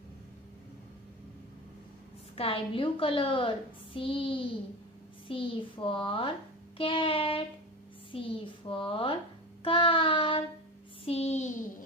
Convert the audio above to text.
Sky blue color, C. C for cat, C for car, C.